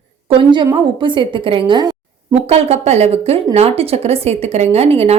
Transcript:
கொஞ்சமாக உப்பு சேர்த்துக்கிறேங்க. 3/4 கப் அளவுக்கு நாட்டு சர்க்கரை சேர்த்துக்கிறேங்க. நீங்கள்